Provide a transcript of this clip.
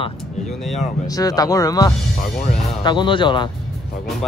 也就那样呗。是打工人吗？打工人啊。打工多久了？打工半。